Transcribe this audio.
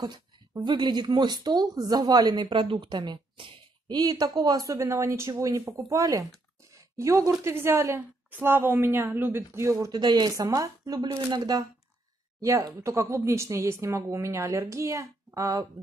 Вот выглядит мой стол, заваленный продуктами. И такого особенного ничего и не покупали. Йогурты взяли. Слава у меня любит йогурты. Да я и сама люблю иногда. Я только клубничные есть не могу, у меня аллергия. А